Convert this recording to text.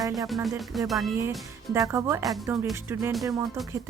আপনাদেরকে বানিয়ে দেখাবো, একদম রেস্টুরেন্টের মতো খেতে।